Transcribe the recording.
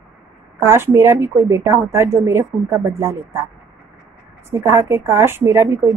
काश मेरा भी कोई बेटा होता जो मेरे खून का बदला लेता। उसने कहा कि काश मेरा भी कोई।